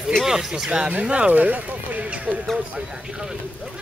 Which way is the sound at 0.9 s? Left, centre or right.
Right.